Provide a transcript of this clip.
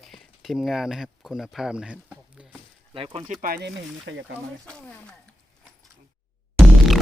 ทีมงานนะครับ คุณภาพนะครับ หลายคนที่ไปนี่ไม่เห็นมีใครอยากกลับมาเลย สู้งานอ่ะ